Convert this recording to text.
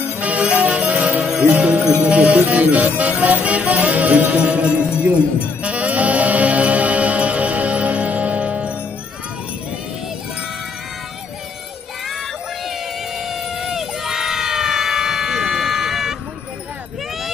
Esta es nuestra costumbre, nuestra tradición.